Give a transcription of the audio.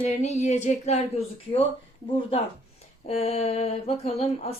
Yiyecekler gözüküyor burada. Bakalım.